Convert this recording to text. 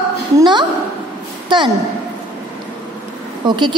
N, Tan. Okay.